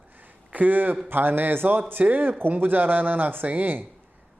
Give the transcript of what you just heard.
그 반에서 제일 공부 잘하는 학생이